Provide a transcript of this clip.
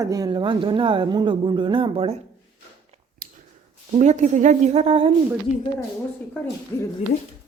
દે એટલે વાંધો ના આવે, મૂંડો બૂંડો ના પડે. બેથી તો જાજી હરાવે નહીં, બધી હરાય ઓછી કરી ધીરે ધીરે.